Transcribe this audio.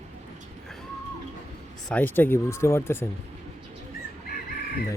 সাইজটা কি বুঝতে পারতেছেন?